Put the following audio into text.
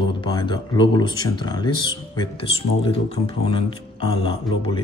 Followed by the lobulus centralis with the small little component ala lobuli